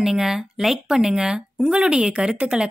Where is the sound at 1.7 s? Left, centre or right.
Right.